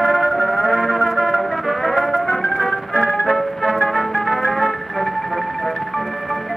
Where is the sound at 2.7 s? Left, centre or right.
Left.